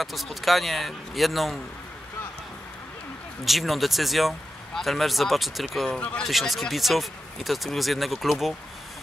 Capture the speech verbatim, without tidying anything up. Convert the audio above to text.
To spotkanie jedną dziwną decyzją. Ten mecz zobaczy tylko tysiąc kibiców i to tylko z jednego klubu.